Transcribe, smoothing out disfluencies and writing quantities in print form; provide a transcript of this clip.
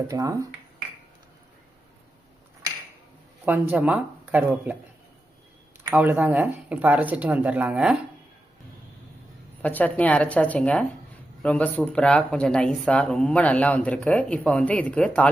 கொஞ்சமாக கருவேப்பிலை, அவ்வளோதாங்க. இப்போ அரைச்சிட்டு வந்துடலாங்க. இப்போ சட்னி அரைச்சாச்சுங்க. ரொம்ப சூப்பராக கொஞ்சம் நைஸாக ரொம்ப நல்லா வந்திருக்கு. இப்போ வந்து இதுக்கு.